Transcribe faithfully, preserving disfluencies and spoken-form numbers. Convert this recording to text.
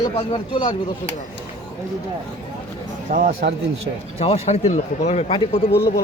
পাঁচ চলে আসবে দর্শকরা। চাওয়া সাড়ে তিনশো। চাওয়া সাড়ে তিন লক্ষ। পলাশ ভাই, পার্টি কত বললো?